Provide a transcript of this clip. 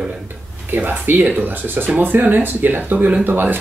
Violento. Que vacíe todas esas emociones y el acto violento va a desaparecer.